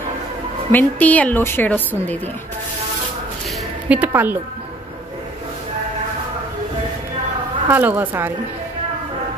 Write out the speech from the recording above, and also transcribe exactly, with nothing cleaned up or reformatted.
మెంతి yellow shade వస్తుంది ఇది విత్ పళ్ళు, all over sorry.